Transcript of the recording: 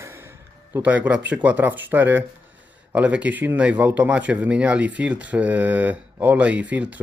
Tutaj akurat przykład RAV4, ale w jakiejś innej w automacie wymieniali filtr, olej i filtr.